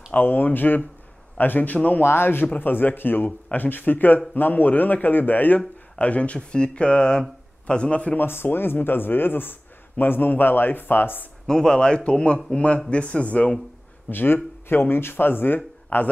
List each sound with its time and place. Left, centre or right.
0.2 s speech: left
2.0 s speech: left
8.2 s speech: left
11.4 s speech: centre
14.1 s speech: left